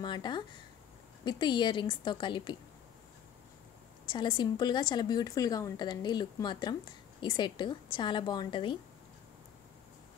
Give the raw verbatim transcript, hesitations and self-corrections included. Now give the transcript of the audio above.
అనమాట, with ear రింగ్స్తో కలిపి. చాలా సింపుల్గా చాలా బ్యూటిఫుల్గా ఉంటుందండి లుక్ మాత్రం. ఈ సెట్ చాలా బాగుంటుంది.